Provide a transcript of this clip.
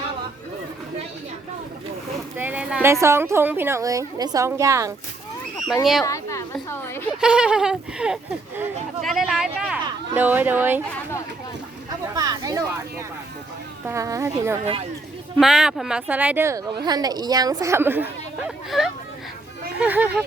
ได้หลาย ได้ซองทงพี่น้องเอ้ยได้ซองอย่าง มาแง้ว ๆป้ามาซอย ขอบใจหลายๆป้า โดย เอาป่าได้ลูก ป้าพี่น้องเอ้ยมาผมักสไลเดอร์กับท่านได้อีหยังซ้ำ